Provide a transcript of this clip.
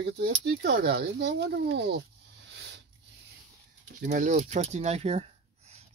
Get the SD card out. Isn't that wonderful? See my little trusty knife here?